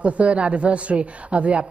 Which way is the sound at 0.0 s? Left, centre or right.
Right.